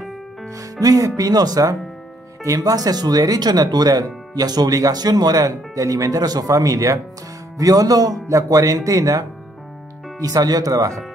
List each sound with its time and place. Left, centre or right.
0.6 s speech: right
10.2 s speech: right